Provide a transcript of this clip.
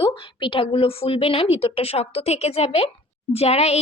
পিঠাগুলো ফুলবে না, ভিতরটা শক্ত থেকে যাবে। যারা এই